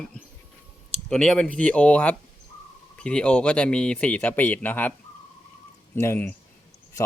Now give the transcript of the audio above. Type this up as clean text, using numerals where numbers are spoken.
ตัวนี้ก็เป็น PTO ครับ PTO ก็จะมี 4 speed นะครับ 1